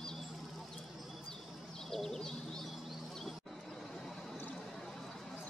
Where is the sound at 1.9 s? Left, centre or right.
Centre.